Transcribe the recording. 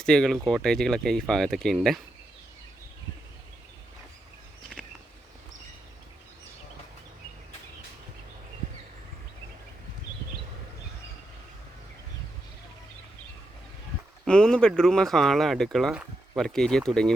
സ്റ്റേകളും കോട്ടേജുകളൊക്കെ ഈ ഭാഗത്തൊക്കെ ഉണ്ട്. 3 ബെഡ്റൂം, ഹാള്, അടുക്കള, വർക്ക് ഏരിയ തുടങ്ങി.